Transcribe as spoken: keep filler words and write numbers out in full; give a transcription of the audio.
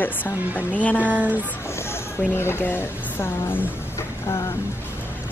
Get some bananas. We need to get some um,